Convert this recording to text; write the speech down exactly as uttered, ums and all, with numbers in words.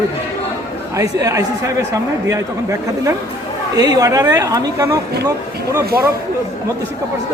আইসি আইসি সাহেবের সামনে ডিআই তখন ব্যাখ্যা দিলেন, এই অর্ডারে আমি কেন কোনো কোনো বড় মধ্যশিক্ষা পরিষদের।